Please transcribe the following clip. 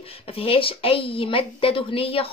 ما فيهاش اي مادة دهنية.